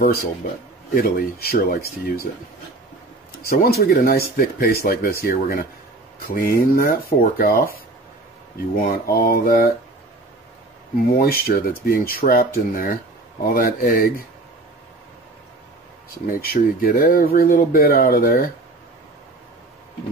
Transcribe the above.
Universal, but Italy sure likes to use it. So once we get a nice thick paste like this here, we're going to clean that fork off. You want all that moisture that's being trapped in there, all that egg. So make sure you get every little bit out of there.